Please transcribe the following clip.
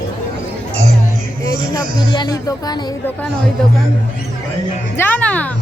এই যে সব বিরিয়ানির দোকান, এই দোকান, ওই দোকান। যাও না।